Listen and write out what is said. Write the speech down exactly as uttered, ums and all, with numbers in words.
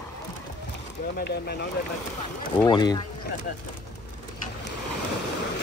เดินไปเดินไปน้องเดินไป โอ้นี่